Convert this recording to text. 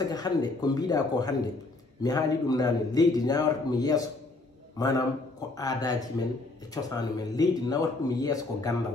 Que hannde ko mbiɗa ko hannde, mi haali ɗum naane, leydi nawata ɗum yeeso, manam ko aadaaji men e cosaanu men. Leydi nawata ɗum yeeso ko ganndal.